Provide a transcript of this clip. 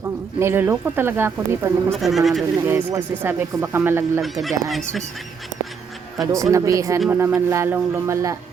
Niloloko talaga ako dito ni Mr. Mga Lodi guys kasi sabi ko baka malaglag ka dyan. Sus, pag sinabihan mo naman lalong lumala.